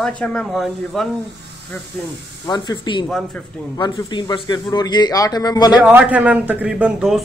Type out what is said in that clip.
5 mm, हाँ जी, 115। 115। 115। 115 पर square foot. और ये 8 mm वाला? ये 8 mm तकरीबन।